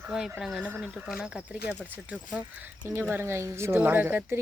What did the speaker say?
இப்போ நாங்கள் என்ன பண்ணிட்டு இருக்கோம்னா கத்திரிக்காய் பறிச்சுட்டு இருக்கோம். இங்கே பாருங்கள், இதோட கத்திரி.